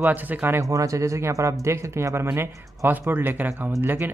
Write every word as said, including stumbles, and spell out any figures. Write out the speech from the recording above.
वो अच्छे से कनेक्ट होना चाहिए। जैसे कि यहाँ पर आप देख सकते हो यहाँ पर मैंने हॉटस्पॉट लेकर रखा हूँ, लेकिन।